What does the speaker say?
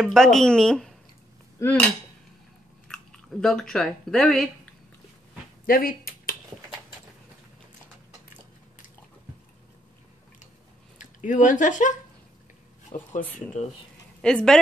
Bugging me. Dog try. Debbie. Debbie. You want Sasha? Of course she does. It's better.